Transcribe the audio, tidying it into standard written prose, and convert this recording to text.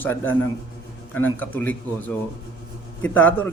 Sad ng kanang Katoliko. So kita ato.